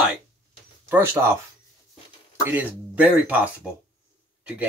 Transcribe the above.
All right, first off, it is very possible to gain.